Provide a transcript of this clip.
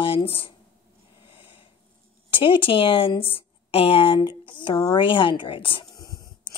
Ones, 2 tens, and 3 hundreds.